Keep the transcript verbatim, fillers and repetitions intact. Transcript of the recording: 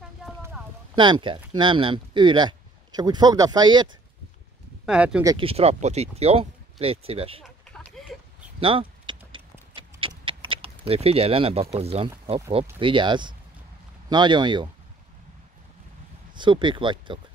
Nem kell, nem, nem, ülj le. Csak úgy fogd a fejét, mehetünk egy kis trappot itt, jó? Légy szíves. Na? Azért figyelj, le ne bakozzon. Hopp, hopp, vigyázz. Nagyon jó. Szupik vagytok.